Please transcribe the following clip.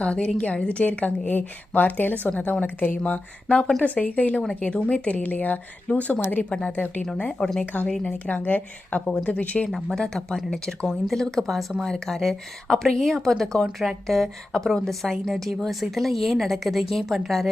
காவேரி இங்கே அழுதுகிட்டே இருக்காங்க. ஏ, வார்த்தையால் சொன்னதான் உனக்கு தெரியுமா? நான் பண்ணுற செய்கையில் உனக்கு எதுவுமே தெரியலையா? லூசு மாதிரி பண்ணாத அப்படின்னோடனே உடனே காவேரி நினைக்கிறாங்க, அப்போ வந்து விஜய் நம்ம தான் தப்பாக நினச்சிருக்கோம், இந்த அளவுக்கு பாசமாக இருக்காரு, அப்புறம் ஏன் அப்போ அந்த கான்ட்ராக்டு, அப்புறம் அந்த சைனு, டிவோர்ஸ் இதெல்லாம் ஏன் நடக்குது, ஏன் பண்ணுறாரு?